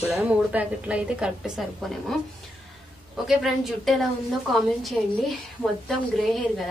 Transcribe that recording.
3 ప్యాకెట్లు అయితే correct సరిపోనేమో. Okay friends, జుట్టు ఎలా ఉందో కామెంట్ చేయండి. మొత్తం గ్రే హెయిర్ కదా.